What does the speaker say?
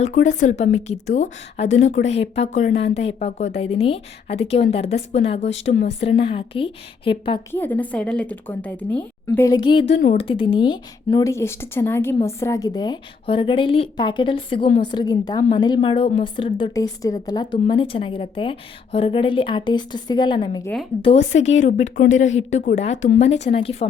ಅಲ್ಲಿ ಕೂಡ ಸ್ವಲ್ಪ ಮಿಕ್ಕಿತ್ತು, ಅದನ್ನು ಕೂಡ ಹೆಪ್ಪಾಕೊಳ್ಳೋಣ ಅಂತ ಹೆಪ್ಪಾಕೋತಾ ಇದ್ದೀನಿ. ಅದಕ್ಕೆ ಒಂದು ಅರ್ಧ ಸ್ಪೂನ್ ಆಗೋಷ್ಟು ಮೊಸರನ್ನ ಹಾಕಿ ಹೆಪ್ಪಾಕಿ ಅದನ್ನು ಸೈಡಲ್ಲಿ ಎತ್ತಿಟ್ಕೊತಾ ಇದ್ದೀನಿ. ಬೆಳಗ್ಗೆ ಎದ್ದು ನೋಡ್ತಿದ್ದೀನಿ, ನೋಡಿ ಎಷ್ಟು ಚೆನ್ನಾಗಿ ಮೊಸರಾಗಿದೆ. ಹೊರಗಡೆಯಲ್ಲಿ ಪ್ಯಾಕೆಟಲ್ಲಿ ಸಿಗೋ ಮೊಸರಿಗಿಂತ ಮನೇಲಿ ಮಾಡೋ ಮೊಸರದ್ದು ಟೇಸ್ಟ್ ಇರುತ್ತಲ್ಲ, ತುಂಬಾ ಚೆನ್ನಾಗಿರುತ್ತೆ. ಹೊರಗಡೆಯಲ್ಲಿ ಆ ಟೇಸ್ಟ್ ಸಿಗಲ್ಲ ನಮಗೆ. ದೋಸೆಗೆ ರುಬ್ಬಿಟ್ಕೊಂಡಿರೋ ಹಿಟ್ಟು ಕೂಡ ತುಂಬಾ ಚೆನ್ನಾಗಿ.